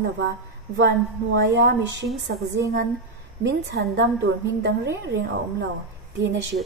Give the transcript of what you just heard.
Lova, van hnuaia mihring sak zingan min chhandam tur hming dang reng reng a awm lo, tiin a hrilh.